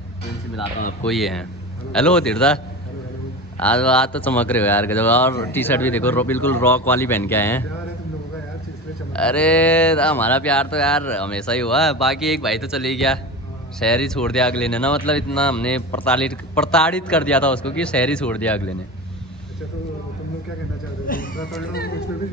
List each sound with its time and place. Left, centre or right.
1.0 s speech: centre
9.1 s speech: centre
21.1 s a sound: left